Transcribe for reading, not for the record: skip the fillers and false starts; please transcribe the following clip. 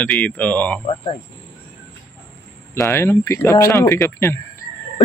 Dito. Patay. Layo ng pick up. Saan pick up niyan?